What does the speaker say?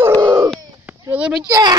Do a little bit, yeah!